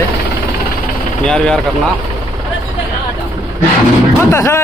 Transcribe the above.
यार व्यार करना।